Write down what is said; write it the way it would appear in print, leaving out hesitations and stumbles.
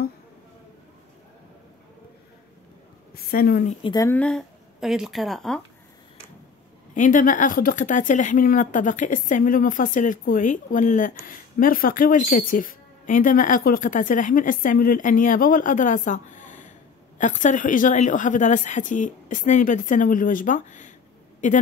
السنوني. إذن أعيد القراءة. عندما آخذ قطعة لحم من الطبق أستعمل مفاصل الكوع والمرفق والكتف. عندما آكل قطعة لحم أستعمل الأنياب والأضراس. أقترح إجراء لأحافظ على صحة أسناني بعد تناول الوجبة. إذا.